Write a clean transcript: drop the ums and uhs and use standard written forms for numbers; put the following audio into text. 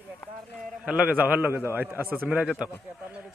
হ্যাঁ লগে যাও, হ্যাঁ লগে যাও, আস্তে আস্তে মিলাইতে তখন।